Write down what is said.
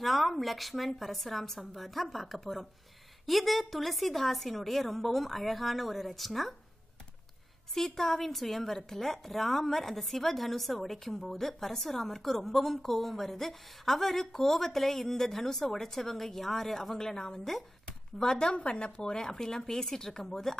ராம் லக்ஷ்மண் பரசுராம் சம்வாத் தான் பார்க்க போறோம். இது துளசிதாசினுடைய ரொம்பவும் அழகான ஒரு ரச்சனா. சீதாவின் சுயம்வரத்துல ராமர் அந்த சிவதனுசை உடைக்கும் போது பரசுராமருக்கு ரொம்பவும் கோபம் வருது. அவரு கோபத்துல இந்த தனுசை உடைச்சவங்க யாரு, அவங்கள நான் வதம் பண்ண போறேன் அப்படிலாம் பேசிட்டு இருக்கும்போது.